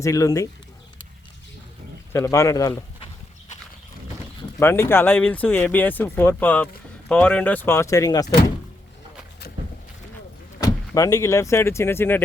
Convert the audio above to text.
ఇల్లు ఉంది. చలో బాగా దానిలో. బండికి alloy wheels, ABS, four power windows, power steering వస్తుంది. బండికి లెఫ్ట్ సైడ్ చిన్న చిన్న.